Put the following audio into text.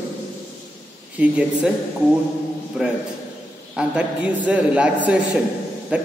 He gets a cool breath, and that gives a relaxation. That